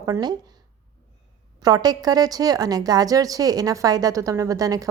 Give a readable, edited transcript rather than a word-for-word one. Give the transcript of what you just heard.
આપણને પ્રોટેક્ટ કરે છે. અને ગાજર છે એના ફાયદા તો તમને બધાને ખબર.